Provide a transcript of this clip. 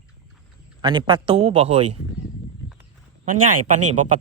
อันนี้ประตูบ่เฮ้ย มันใหญ่ปานนี้บ่ประ